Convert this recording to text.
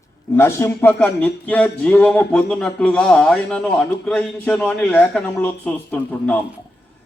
నశింపక నిత్య జీవము పొందునట్లుగా ఆయనను అనుగ్రహించెను అని లేఖనంలో చూస్తుంటున్నాం.